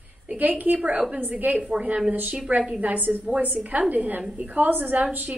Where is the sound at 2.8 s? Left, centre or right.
Right.